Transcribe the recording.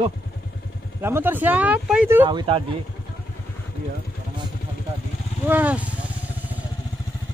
Lah motor siapa itu? Sawit tadi. Iya, orang sawit tadi. Wah.